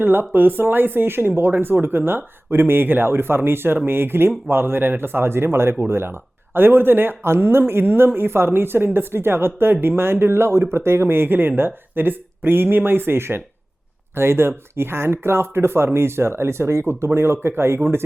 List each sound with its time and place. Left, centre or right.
0.0 s speech: right